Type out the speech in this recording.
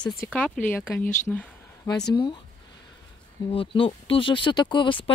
Эти капли я, конечно, возьму. Вот. Ну, тут же все такое воспаление.